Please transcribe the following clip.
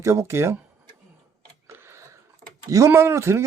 껴볼게요. 이것만으로 되는 게.